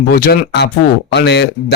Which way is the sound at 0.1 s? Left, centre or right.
Left.